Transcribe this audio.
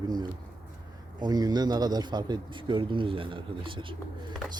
Bilmiyorum. 10 günde ne kadar fark etmiş gördünüz yani arkadaşlar.